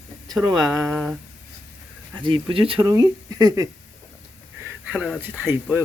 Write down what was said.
초롱아, 아주 이쁘죠, 초롱이? 하나같이 다 이뻐요.